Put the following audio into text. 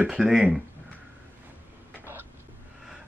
Plane.